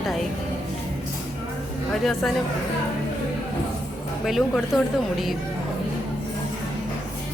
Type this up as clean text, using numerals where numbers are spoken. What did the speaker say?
ആയി. അവർ അവസാനം ബലൂൺ കൊടുത്ത് കൊടുത്ത് മുടിയും.